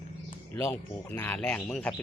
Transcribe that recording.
ลองปลูกหน้าแล้งมึงครับ